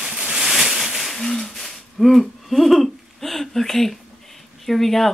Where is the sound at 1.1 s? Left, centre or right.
Centre.